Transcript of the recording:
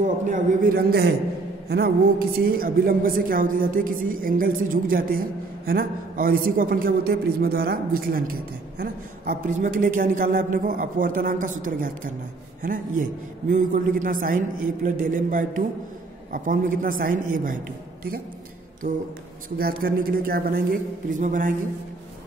अपने अवयवी रंग है ना, वो किसी अभिलंब से क्या होते जाते हैं, किसी एंगल से झुक जाते हैं, है ना, और इसी को अपन क्या बोलते हैं, प्रिज्म द्वारा विचलन कहते हैं, है ना। अब प्रिज्म के लिए क्या निकालना है अपने को, अपवर्तनांक का सूत्र ज्ञात करना है, है ना। ये mu equal to कितना, sine A plus del M by 2 upon में कितना, sign A by 2, ठीक है। तो इसको ज्ञात करने के लिए क्या बनाएंगे, प्रिज्म बनाएंगे।